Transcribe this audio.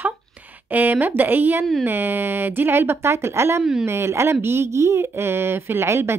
مبدئيا دي العلبة بتاعه القلم. القلم بيجي في العلبة.